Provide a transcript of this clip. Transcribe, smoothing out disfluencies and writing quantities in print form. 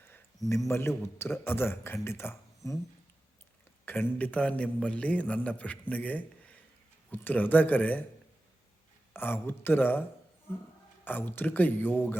ನಿಮ್ಮಲ್ಲಿ ಉತ್ತರ ಅದ ಖಂಡಿತ. ಖಂಡಿತ ನಿಮ್ಮಲ್ಲಿ ನನ್ನ ಪ್ರಶ್ನೆಗೆ ಉತ್ತರ ಅದ ಕರೆ. ಆ ಉತ್ತರಕ್ಕೆ ಯೋಗ.